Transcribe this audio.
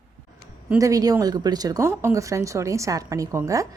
இந்த வீடியோ உங்களுக்கு பிடிச்சிருக்கும், உங்கள் ஃப்ரெண்ட்ஸோடையும் ஷேர் பண்ணிக்கோங்க.